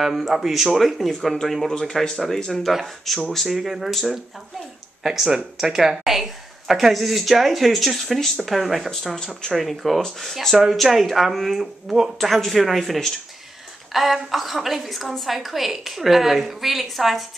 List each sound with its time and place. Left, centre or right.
0.0 s a woman's voice: centre
5.0 s a woman's voice: centre
9.2 s speech: centre
9.5 s a woman's voice: centre
10.6 s a woman's voice: centre